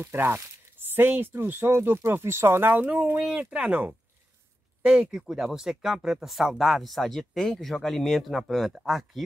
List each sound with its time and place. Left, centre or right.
0.0 s speech: right; by 9.2 s centre